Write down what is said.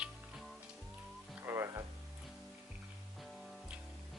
อร่อยครับ